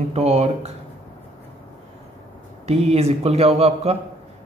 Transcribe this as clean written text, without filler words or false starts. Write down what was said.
Torque T is equal क्या होगा आपका?